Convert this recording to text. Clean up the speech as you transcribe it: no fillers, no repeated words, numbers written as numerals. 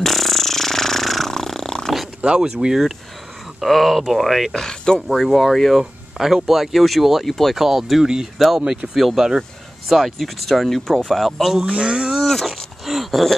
That was weird. Oh boy. Don't worry, Wario. I hope Black Yoshi will let you play Call of Duty. That'll make you feel better. Besides, you could start a new profile. Okay.